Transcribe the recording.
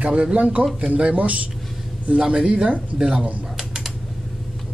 Cable blanco tendremos la medida de la bomba.